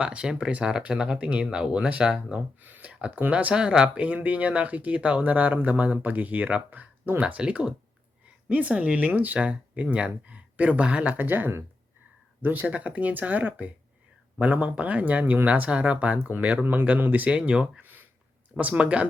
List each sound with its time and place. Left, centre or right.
0.0 s speech: centre
2.6 s speech: right
2.9 s speech: centre
3.5 s speech: centre